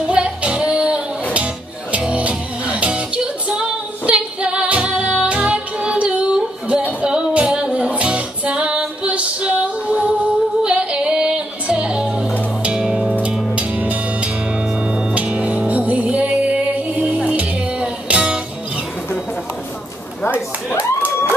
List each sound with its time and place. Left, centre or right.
0.1 s music: right
3.4 s female singing: centre
7.0 s music: centre
13.6 s music: right
15.1 s music: right